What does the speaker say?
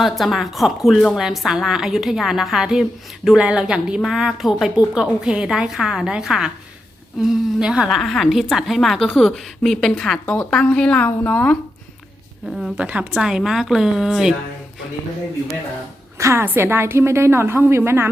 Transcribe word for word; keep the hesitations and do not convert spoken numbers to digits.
จะมาขอบคุณโรงแรมศาลาอยุธยานะคะ ที่ดูแลเราอย่างดีมาก โทรไปปุ๊บก็โอเคได้ค่ะได้ค่ะ อืมเนี่ยค่ะและอาหารที่จัดให้มาก็คือ มีเป็นขาโต๊ะตั้งให้เราเนาะ เออประทับใจมากเลย เสียดายวันนี้ไม่ได้วิวแม่น้ำ ค่ะเสียดายที่ไม่ได้นอนห้องวิวแม่น้ำ.